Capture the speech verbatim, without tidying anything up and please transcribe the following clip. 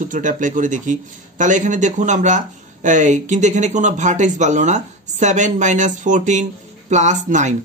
সূত্রটা অ্যাপ্লাই করে দেখি। তাহলে এখানে দেখুন আমরা এই কিন্তু এখানে কোনো ভার্টেক্স বাড়লো না, seven minus fourteen plus nine.